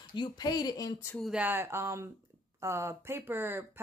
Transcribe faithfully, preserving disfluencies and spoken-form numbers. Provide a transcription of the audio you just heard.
You paid it into that um uh paper.